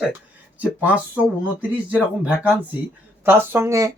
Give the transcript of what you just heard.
যে 529 যেরকম ভ্যাকান্সি, তার সঙ্গে।